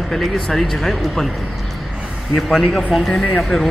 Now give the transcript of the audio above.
पहले की सारी जगहें ओपन थी। ये पानी का फाउंटेन है यहाँ पे।